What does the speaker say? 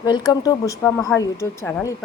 Welcome to Pushpa Maha YouTube channel. இப்போ